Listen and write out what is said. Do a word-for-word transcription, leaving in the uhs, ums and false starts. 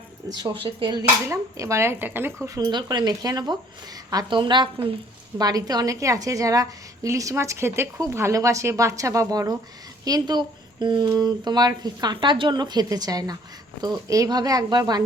সর্ষের তেল দিয়ে দিলাম। এবারে এটাকে আমি খুব সুন্দর করে মেখে নেবো। আর তোমরা বাড়িতে অনেকে আছে যারা ইলিশ মাছ খেতে খুব ভালোবাসে, বাচ্চা বা বড়, কিন্তু তোমার কাঁটার জন্য খেতে চায় না। তো এইভাবে একবার বানিয়ে।